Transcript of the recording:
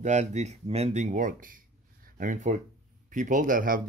that this mending works. I mean, for people that have